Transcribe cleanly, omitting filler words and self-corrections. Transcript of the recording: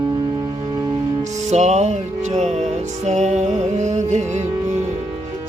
Sacha Sahib.